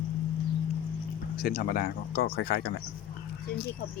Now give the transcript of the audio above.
เส้นธรรมดาก็คล้ายๆกันแหละ เส้นที่เขา